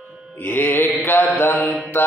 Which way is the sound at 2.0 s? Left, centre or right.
Left.